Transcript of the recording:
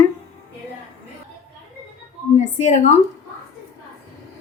கொஞ்சம் சீரகம்.